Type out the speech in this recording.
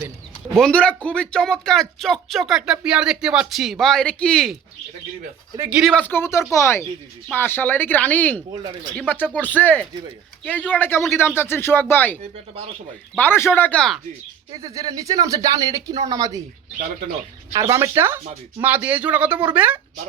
বন্ধুরা, খুবই চমৎকার চকচক একটা পেয়ার দেখতে পাচ্ছি। বা এটা কি? এটা গিরিবাজ। এটা গিরিবাজ কবুতর কয়? জি। মাশাআল্লাহ, এটা কি রানিং? Full running ভাই। ডিম বাচ্চা করছে? জি ভাই। এই জোড়াটা কেমন কি দাম চাচ্ছেন সোহাগ ভাই? এই পেয়ারটা 1200 ভাই। 1200 টাকা। জি। এই যে যেটা নিচে নামছে ডানে, এটা কি নর না মাদি? ডানেরটা নর। আর বামেরটা? মাদি। মাদি। এই জোড়া কত পড়বে?